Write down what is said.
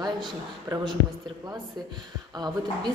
Желающим, провожу мастер-классы. В этот бизнес.